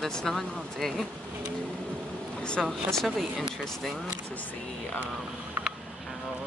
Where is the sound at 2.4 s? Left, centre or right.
Centre.